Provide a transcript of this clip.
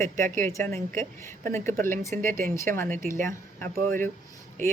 സെറ്റാക്കി വെച്ചാൽ നിങ്ങൾക്ക് പ്രിലിംസിന്റെ ടെൻഷൻ വന്നിട്ടില്ല. അപ്പോൾ ഒരു ഈ